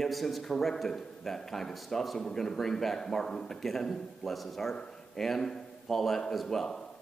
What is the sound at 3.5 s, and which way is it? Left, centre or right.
A man's voice, centre.